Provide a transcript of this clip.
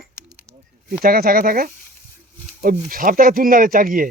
তুই চাকা চাকা চাকা, ওই সাপটাকে তুল না রে চাকিয়ে।